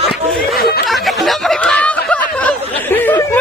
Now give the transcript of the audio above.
Tangina, may pako!